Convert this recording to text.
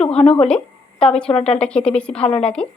ঘন হলে তবে ছোলার ডালটা খেতে বেশি ভালো লাগে।